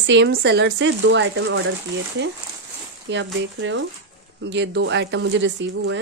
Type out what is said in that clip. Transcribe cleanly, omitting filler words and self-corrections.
Same seller से दो item order किए थे, ये आप देख रहे हो, ये दो आइटम मुझे रिसीव हुए हैं।